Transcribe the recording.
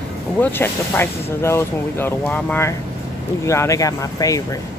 We'll check the prices of those when we go to Walmart. Ooh, y'all, they got my favorite.